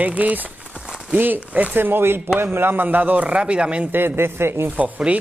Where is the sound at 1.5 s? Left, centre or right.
Right.